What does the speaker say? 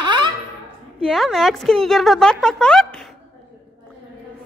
Yeah, Max, can you get the buck, buck, buck?